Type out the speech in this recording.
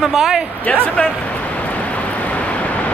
Med mig? Ja, simpelthen.